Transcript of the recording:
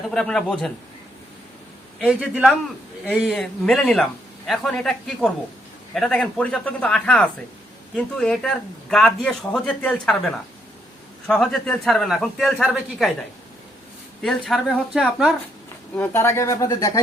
করে আপনারা বোঝেন। এই যে দিলাম, এই মেলে নিলাম। এখন এটা কি করব, এটা দেখেন পর্যাপ্ত কিন্তু আঠা আছে, কিন্তু এটার গা দিয়ে সহজে তেল ছাড়বে না, সহজে তেল ছাড়বে না। এখন তেল ছাড়বে কি কায়দায়? তেল ছাড়বে হচ্ছে আপনার, তার আগে আমি আপনাদের দেখাই।